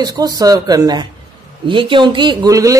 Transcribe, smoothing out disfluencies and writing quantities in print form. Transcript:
इसको सर्व करना है। ये क्योंकि गुलगुले।